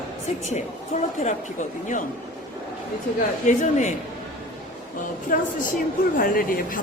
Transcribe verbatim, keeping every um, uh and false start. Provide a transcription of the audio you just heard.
색채, 컬러 테라피거든요. 근데 제가 예전에 어, 프랑스 시인 폴 발레리의.